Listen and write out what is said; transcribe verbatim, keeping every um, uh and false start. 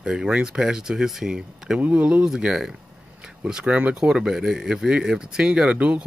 That brings passion to his team, and we will lose the game with a scrambling quarterback. If it, if the team got a dual